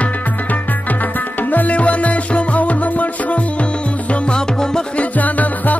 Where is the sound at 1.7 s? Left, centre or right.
Left.